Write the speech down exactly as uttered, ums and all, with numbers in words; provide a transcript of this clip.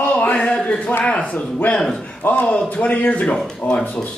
Oh, I had your class. I was when? Oh, twenty years ago. Oh, I'm so